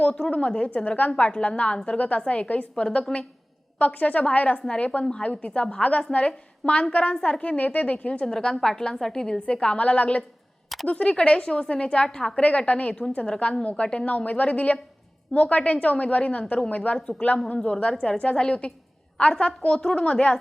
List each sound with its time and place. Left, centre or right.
0.0 s a woman's voice: left
8.3 s a woman's voice: centre
12.4 s a woman's voice: left